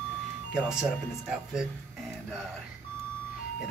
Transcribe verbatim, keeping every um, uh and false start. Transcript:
Get all set up in this outfit, and uh, yeah.